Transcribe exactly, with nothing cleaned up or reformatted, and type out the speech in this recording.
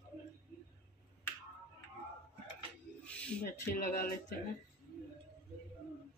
बैठे लगा लेते हैं।